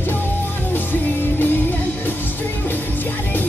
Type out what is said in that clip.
Don't wanna see the end. Stream getting.